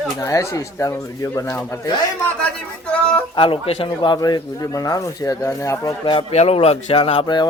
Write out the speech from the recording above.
આવ્યા છીએ ઇન્સ્ટાનો વિડીયો બનાવવા માટે. આ લોકેશન ઉપર આપણે એક વિડીયો બનાવવાનું છે અને આપણો પહેલો વ્લોગ છે અને આપણે.